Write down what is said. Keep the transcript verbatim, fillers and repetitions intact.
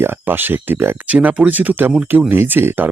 পাশে একটি ব্যাগ। চেনা পরিচিত তেমন কেউ নেই যে তার।